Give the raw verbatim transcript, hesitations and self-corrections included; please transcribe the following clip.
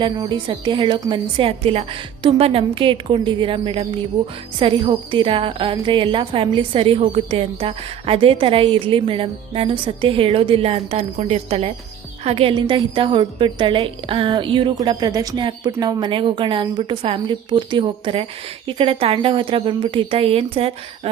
ನೋಡಿ ಸತ್ಯ ಹೇಳೋಕೆ ಮನಸ್ಸೇ ಆಗ್ತಿಲ್ಲ. ತುಂಬ ನಂಬಿಕೆ ಇಟ್ಕೊಂಡಿದ್ದೀರಾ ಮೇಡಮ್ ನೀವು, ಸರಿ ಹೋಗ್ತೀರಾ ಅಂದರೆ ಎಲ್ಲ ಫ್ಯಾಮ್ಲಿ ಸರಿ ಹೋಗುತ್ತೆ ಅಂತ. ಅದೇ ಥರ ಇರಲಿ ಮೇಡಮ್, ನಾನು ಸತ್ಯ ಹೇಳೋದಿಲ್ಲ ಅಂತ ಅಂದ್ಕೊಂಡಿರ್ತಾಳೆ. ಹಾಗೆ ಅಲ್ಲಿಂದ ಹಿತ ಹೊರಟ್ಬಿಡ್ತಾಳೆ. ಇವರು ಕೂಡ ಪ್ರದಕ್ಷಿಣೆ ಹಾಕ್ಬಿಟ್ಟು ನಾವು ಮನೆಗೆ ಹೋಗೋಣ ಅಂದ್ಬಿಟ್ಟು ಫ್ಯಾಮ್ಲಿ ಪೂರ್ತಿ ಹೋಗ್ತಾರೆ. ಈ ಕಡೆ ತಾಂಡವ್ ಹತ್ರ ಬಂದ್ಬಿಟ್ಟು ಹಿತ, ಏನು ಸರ್?